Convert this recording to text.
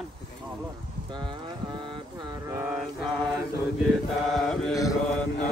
Atthaladdhā sukhitā viruḷhā